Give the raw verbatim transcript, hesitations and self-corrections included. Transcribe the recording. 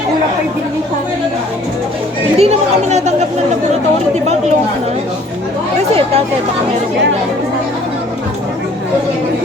Kulang pa yung binigay sa akin. Hindi naman kami natanggap ng laboratory, di ba? Close na. Reseta, ate, baka meron pa dyan.